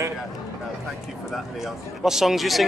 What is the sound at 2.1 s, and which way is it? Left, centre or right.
Speech, centre.